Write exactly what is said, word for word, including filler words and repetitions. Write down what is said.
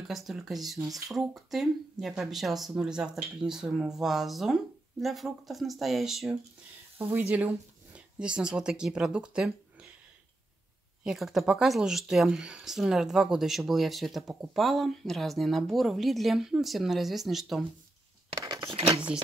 Кастрюлька, здесь у нас фрукты. Я пообещала сынуле, завтра принесу ему вазу для фруктов настоящую. Выделю. Здесь у нас вот такие продукты. Я как-то показывала уже, что я, сыну, наверное, два года еще был, я все это покупала. Разные наборы в Лидле. Ну, всем, наверное, известно, что здесь.